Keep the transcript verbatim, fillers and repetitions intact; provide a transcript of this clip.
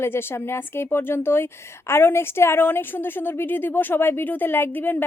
কলেজের সামনে। আজকে এই পর্যন্তই। আরও নেক্সটে আরও অনেক সুন্দর সুন্দর ভিডিও দিব, সবাই ভিডিওতে লাইক দিবেন।